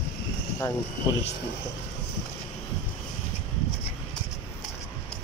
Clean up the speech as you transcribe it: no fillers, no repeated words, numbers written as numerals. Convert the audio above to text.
Daming pulis dito.